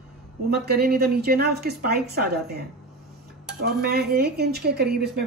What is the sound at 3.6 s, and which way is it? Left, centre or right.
A woman's voice, right.